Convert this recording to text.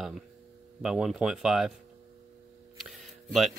by 1.5. But